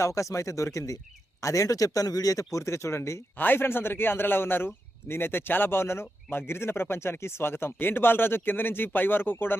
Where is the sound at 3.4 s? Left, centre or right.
Left.